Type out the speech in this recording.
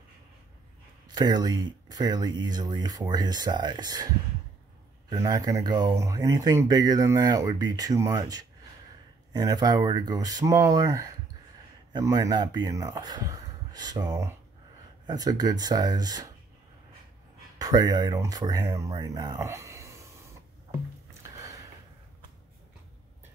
fairly easily for his size. They're not going to go anything bigger than that would be too much. And if I were to go smaller, it might not be enough. So that's a good size prey item for him right now.